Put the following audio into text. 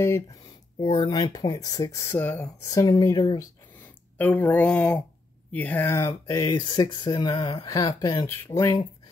Or 9.6 centimeters. Overall, you have a 6.5 inch length.